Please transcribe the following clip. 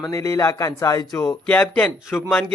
സമനിലയിലാക്കാൻ സാധിച്ചു. ക്യാപ്റ്റൻ ശുഭ്മാൻ.